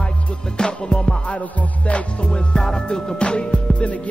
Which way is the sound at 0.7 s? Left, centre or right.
Left.